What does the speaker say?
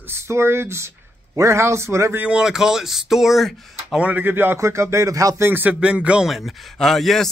Storage, warehouse, whatever you want to call it, store. I wanted to give y'all a quick update of how things have been going. Yes,